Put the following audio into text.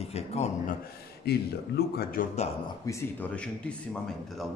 Che con il Luca Giordano acquisito recentissimamente dal